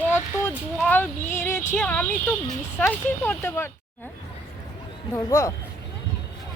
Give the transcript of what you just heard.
কত জল বেড়েছে, আমি তো বিশ্বাসই করতে পারছি। হ্যাঁ, ধরবো।